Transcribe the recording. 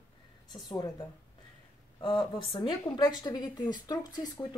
с уреда. В самия комплект ще видите инструкции, с които